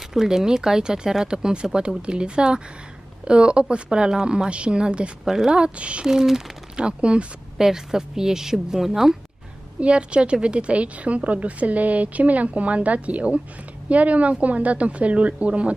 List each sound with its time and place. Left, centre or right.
0.1 s a woman's voice: centre
5.2 s speech: centre
5.5 s a woman's voice: right
6.0 s speech: centre
6.8 s a woman's voice: right
7.5 s speech: centre
9.8 s a woman's voice: right